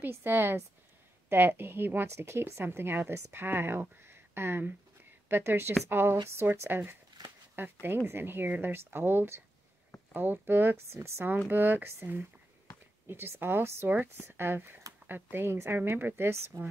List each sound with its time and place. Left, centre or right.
0.0 s speech: right
4.1 s a sound: right
5.3 s speech: right
7.8 s speech: right
11.2 s speech: right